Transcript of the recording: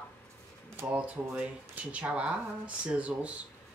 Baltoy, Chinchou, Sizzles.